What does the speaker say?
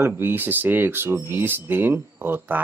20 से 120 दिन होता।